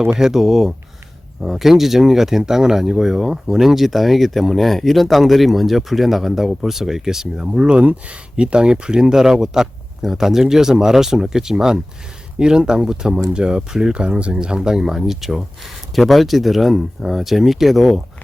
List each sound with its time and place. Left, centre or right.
0.2 s speech: centre